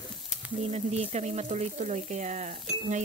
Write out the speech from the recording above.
Hindi kami matuloy-tuloy kaya ngayon.